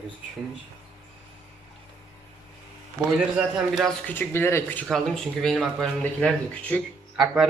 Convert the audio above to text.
Gözüküyormuş. Boyları zaten biraz küçük, bilerek küçük aldım çünkü benim akvaryumdakiler de küçük. Akvaryum.